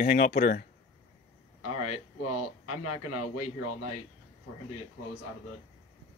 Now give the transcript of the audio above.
Hang up with her. All right. Well, I'm not gonna wait here all night for him to get clothes out of the.